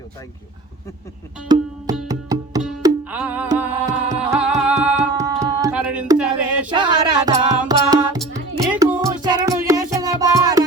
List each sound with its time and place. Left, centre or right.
1.5 s music: centre